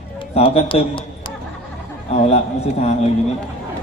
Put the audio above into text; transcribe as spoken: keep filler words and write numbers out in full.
สาวกันตึม เอาละไม่ใช่ทางเลยทีนี้